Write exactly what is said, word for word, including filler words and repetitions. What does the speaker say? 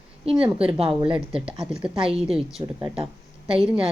ഇനി നമുക്കൊരു ബൗളെടുത്തിട്ട് അതിലേക്ക് തൈര് ഒഴിച്ചു കൊടുക്കാം കേട്ടോ. തൈര് ഞാൻ